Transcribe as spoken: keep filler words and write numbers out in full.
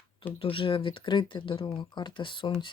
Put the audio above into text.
Тут дуже відкрита дорога, карта сонця.